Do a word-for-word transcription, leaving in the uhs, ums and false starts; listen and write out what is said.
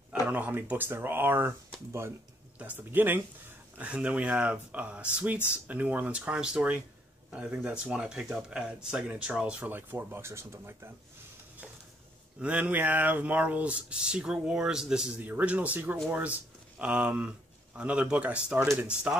I don't know how many books there are, but that's the beginning. And then we have uh, Sweets, A New Orleans Crime Story. I think that's one I picked up at Second and Charles for like four bucks or something like that. And then we have Marvel's Secret Wars. This is the original Secret Wars. Um, another book I started and stopped.